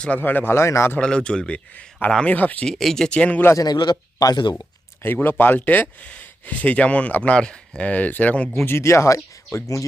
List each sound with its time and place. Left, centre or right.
0.2 s speech: left
0.5 s a man's voice: left
0.9 s speech: centre
2.6 s speech: centre
3.6 s a man's voice: left
5.0 s speech: left
8.6 s speech: left